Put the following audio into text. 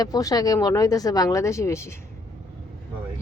পোশাকে মনে হইতেছে বাংলাদেশি বেশি।